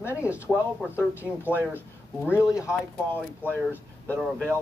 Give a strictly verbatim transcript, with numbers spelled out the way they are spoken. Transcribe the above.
Many as twelve or thirteen players, really high-quality players that are available.